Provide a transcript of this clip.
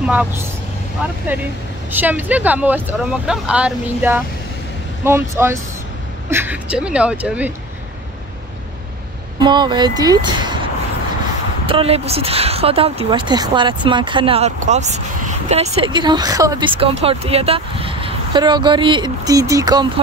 მაქვს. არაფერი. შემიძლია გამოვასწორო, მაგრამ არ მინდა. მომწონს. ჩემი ნაოჭები. მოვედით. ტროლეიბუსით ხო დავდივართ ეხლა, რაც მანქანა არ ყავს და ესე იგი რამხელა დისკომფორტია და როგორი დიდი.